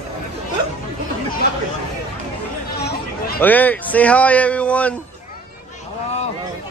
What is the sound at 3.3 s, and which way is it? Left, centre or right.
Speech, centre.